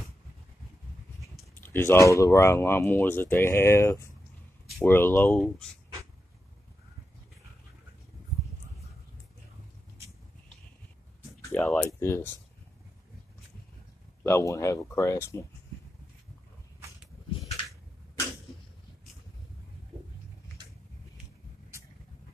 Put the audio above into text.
Here's all the riding lawnmowers that they have. Where Lowe's. Yeah, I like this. I wouldn't have a Craftsman.